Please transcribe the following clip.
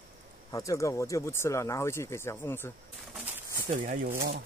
好，这个我就不吃了，拿回去给小凤吃。这里还有哦。